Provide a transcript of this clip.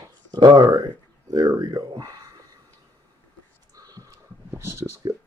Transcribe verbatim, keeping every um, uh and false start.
All right, there we go. Let's just get